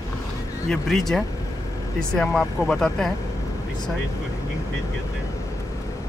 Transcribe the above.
ये ब्रिज है, इसे हम आपको बताते हैं। इस ब्रिज को हैंगिंग ब्रिज कहते हैं।